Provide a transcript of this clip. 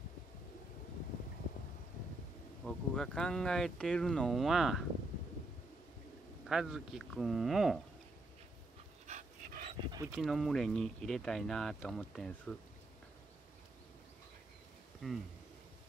僕が考えてるのは、和樹くんをうちの群れに入れたいなと思ってんす。うん。